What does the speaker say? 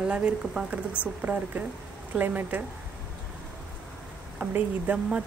நல்லாவே இருக்குது பார்க்குறதுக்கு, சூப்பராக இருக்குது கிளைமேட்டு. அப்படியே இதமாக.